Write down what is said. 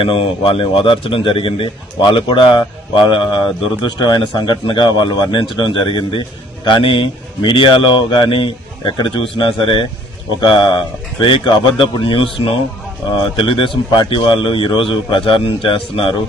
నేను వాళ్ళని ఓదార్చడం జరిగింది. వాళ్ళు కూడా వాళ్ళ దురదృష్టమైన సంఘటనగా వాళ్ళు వర్ణించడం జరిగింది. కానీ మీడియాలో కానీ ఎక్కడ చూసినా సరే ఒక ఫేక్ అబద్ధపు న్యూస్ను తెలుగుదేశం పార్టీ వాళ్ళు ఈరోజు ప్రచారం చేస్తున్నారు.